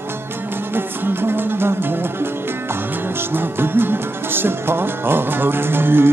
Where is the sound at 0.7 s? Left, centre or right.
Right.